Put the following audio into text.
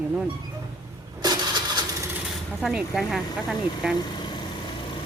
อยู่นู่น เขาสนิทกันค่ะเขาสนิทกัน